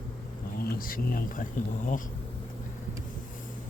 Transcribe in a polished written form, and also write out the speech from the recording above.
오늘 식량 파시고.